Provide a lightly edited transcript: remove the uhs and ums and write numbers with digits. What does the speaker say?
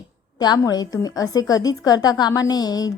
त्यामुळे तुम्ही असे कधीच करता कामा नये.